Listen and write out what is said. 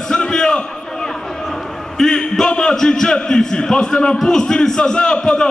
Srbija i domaći četnici, pa ste nam pustili sa zapada.